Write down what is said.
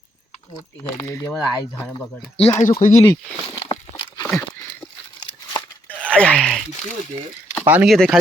मोठी खैरणी देवा आई झाड पकड. ई आहे जो खय गेली. I, I, I. किती होते? पान घेते खाली.